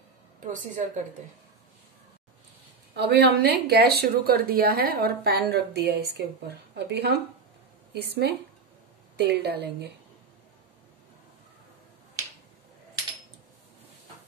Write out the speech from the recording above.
Procedure करते हैं। अभी हमने गैस शुरू कर दिया है और पैन रख दिया है इसके ऊपर। अभी हम इसमें तेल डालेंगे।